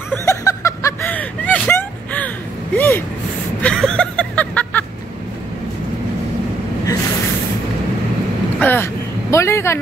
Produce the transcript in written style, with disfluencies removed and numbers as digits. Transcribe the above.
Boleh kan?